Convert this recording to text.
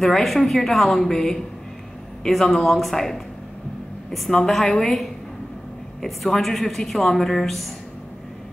The ride from here to Halong Bay is on the long side. It's not the highway, it's 250 kilometers.